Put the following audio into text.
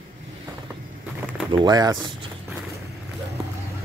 The last